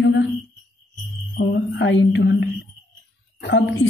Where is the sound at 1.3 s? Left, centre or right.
Left.